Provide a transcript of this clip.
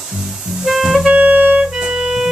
(no speech)